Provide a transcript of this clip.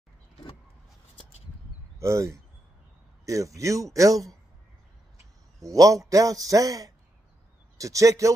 Hey, if you ever walked outside to check your